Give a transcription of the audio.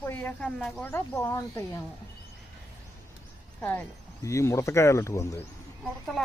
పొయ్యే కన్నా కూడా బాగుంటాయేమో కాయలు. ఈ ముడతకాయలట్టుకుంది. ముడతలు.